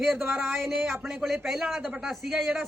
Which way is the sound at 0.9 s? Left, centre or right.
Centre.